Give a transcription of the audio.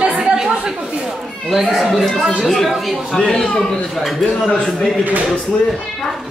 Себя тоже купила. Legacy буде пасажирська, а Clinical буде driver. Тобі треба, щоб діти підросли.